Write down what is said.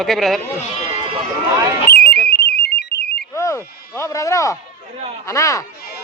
Okay brother. Okay. ఓ brother అన్నా.